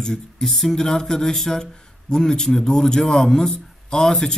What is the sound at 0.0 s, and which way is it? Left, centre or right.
Speech, centre.